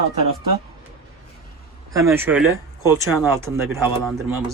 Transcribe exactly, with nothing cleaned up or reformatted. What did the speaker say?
Sağ tarafta hemen şöyle kolçağın altında bir havalandırmamız.